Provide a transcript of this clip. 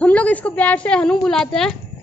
हम लोग इसको प्यार से हनु बुलाते हैं।